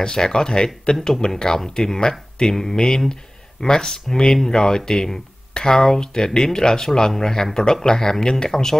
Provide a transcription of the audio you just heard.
Sẽ có thể tính trung bình cộng, tìm max, tìm min, max min, rồi tìm count, đếm là số lần, rồi hàm product là hàm nhân các con số.